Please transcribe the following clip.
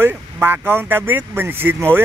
Bà con ta biết mình xịt mũi.